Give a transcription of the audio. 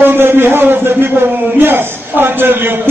On the behalf of the people of Mumias and tell you.